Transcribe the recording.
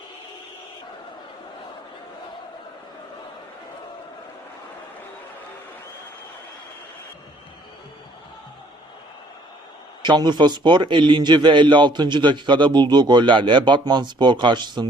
Şanlıurfaspor 50. ve 56. dakikada bulduğu gollerle Batmanspor karşısında